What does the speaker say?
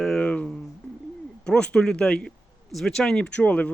просто людей, звичайні пчоли.